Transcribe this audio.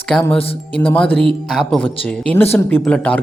Scammers இந்த மாதிரி ஆப்பை வச்சு இன்னசென்ட் பீப்புளை டார்கெட்.